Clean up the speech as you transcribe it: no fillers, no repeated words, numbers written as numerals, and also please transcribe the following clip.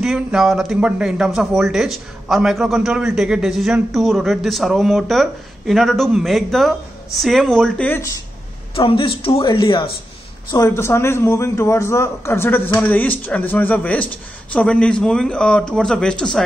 Nothing but in terms of voltage, our microcontroller will take a decision to rotate the servo motor in order to make the same voltage from these two LDRs. So if the sun is moving towards the, consider this one is the east and this one is the west. So when it is moving towards the west side,